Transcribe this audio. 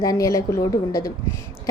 ధాన్యాలకు లోటు ఉండదు.